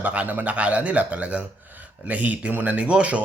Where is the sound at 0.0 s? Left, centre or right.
Right.